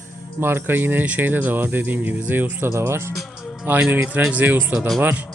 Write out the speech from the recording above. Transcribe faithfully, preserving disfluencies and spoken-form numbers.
Marka yine şeyde de var, dediğim gibi Zeus'ta da var. Aynı midrange Zeus'ta da var.